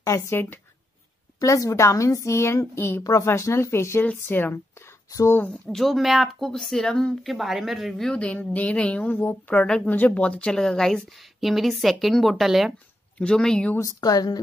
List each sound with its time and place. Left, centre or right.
0.0 s a woman's voice: left
1.4 s a woman's voice: left
3.0 s a woman's voice: left
4.0 s speech: left
5.7 s a woman's voice: centre
7.2 s a woman's voice: centre
8.1 s a woman's voice: centre
13.2 s speech: centre
13.7 s a woman's voice: left